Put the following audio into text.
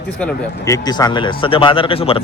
30 का लोट आपले. 31 आणलेले आहेत. सध्या बाजार कसे भरत?